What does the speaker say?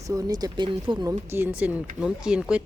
โซนนี้จะเป็นพวกขนมจีนเส้นขนมจีนก๋วย